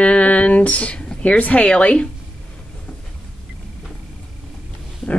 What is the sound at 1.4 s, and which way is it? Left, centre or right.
Speech, left.